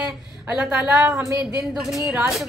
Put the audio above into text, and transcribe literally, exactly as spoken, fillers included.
अल्लाह ताला हमें दिन दुगनी रात।